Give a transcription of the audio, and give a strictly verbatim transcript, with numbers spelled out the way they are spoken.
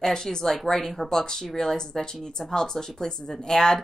As she's like writing her books, she realizes that she needs some help, so she places an ad.